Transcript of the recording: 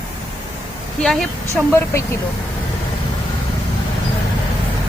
ही आहे 100 रुपये किलो.